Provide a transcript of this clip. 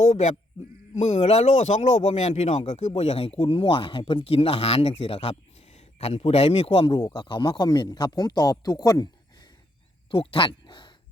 แบบ มือละโล2 โลบ่แม่นพี่น้องก็คือบ่อยากให้คุณมั่วให้เพิ่นกินอาหารจังซี่ล่ะครับ คันผู้ใดมีความรู้ก็เข้ามาคอมเมนต์ครับ ผมตอบทุกคน ทุกท่าน